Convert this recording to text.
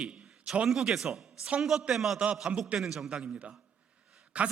전국에서 선거 때마다 반복되는 정당입니다.